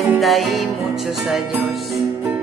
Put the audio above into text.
Y muchos años.